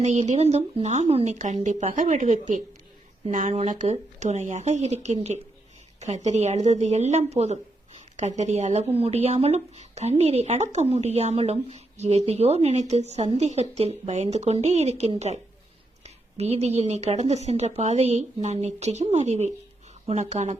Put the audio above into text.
இருந்தும் நான் உன்னை கண்டிப்பாக விடுவிப்பேன். நான் உனக்கு துணையாக இருக்கின்றேன். கதறி அழுதது எல்லாம் போதும். கதறி அளவும் முடியாமலும் கண்ணீரை அடக்க முடியாமலும் எதையோ நினைத்து சந்தேகத்தில் பயந்து கொண்டே இருக்கின்றாய். வீதியில் நீ கடந்து சென்ற பாதையை நான் நிச்சயம் அறிவேன். உனக்கான